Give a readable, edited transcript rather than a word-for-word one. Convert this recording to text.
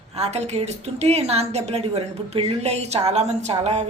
ఆకలికి ఏడుస్తుంటే నాన్న దెబ్బలాడేవారండి. ఇప్పుడు పెళ్ళిళ్ళు అయ్యి చాలామంది చాలా.